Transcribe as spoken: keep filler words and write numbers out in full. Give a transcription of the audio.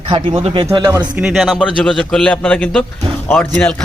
খাঁটি মধু পেতে হলে আমার স্ক্রিনে দেওয়া নাম্বারে যোগাযোগ করলে আপনারা কিন্তু অরিজিনাল।